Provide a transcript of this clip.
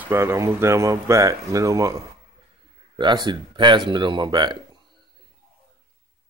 About almost down my back, middle of my, actually past middle of my back.